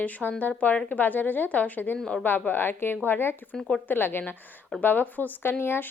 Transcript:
সন্ধ্যার পর আর কি বাজারে যায়, তো সেদিন ওর বাবা আর কি ঘরে আর টিফিন করতে লাগে না, ওর বাবা ফুচকা নিয়ে আসে।